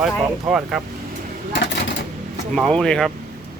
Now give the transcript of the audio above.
ของทอดครับ เหมาเลยครับ